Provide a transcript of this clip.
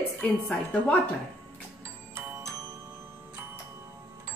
Inside the water.